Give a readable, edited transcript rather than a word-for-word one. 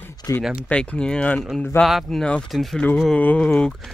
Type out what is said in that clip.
Stehen am Beckenrand und warten auf den Flug.